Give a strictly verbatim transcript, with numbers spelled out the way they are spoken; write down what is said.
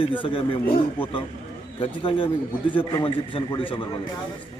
దిశగా మేము ముందుకు పోతాం. ఖచ్చితంగా మీకు బుద్ధి చెప్తామని చెప్పేసి అని కూడా ఈ సందర్భంగా తెలియజేస్తాం.